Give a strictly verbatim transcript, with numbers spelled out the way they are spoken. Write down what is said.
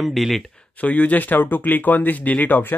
Delete. So you just have to click on this delete option.